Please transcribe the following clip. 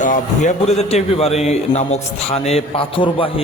ভূয়াপুরে যে টেপিবাড়ি নামক স্থানে পাথরবাহী